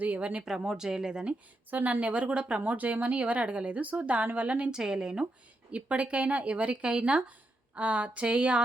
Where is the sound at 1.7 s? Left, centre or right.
Right.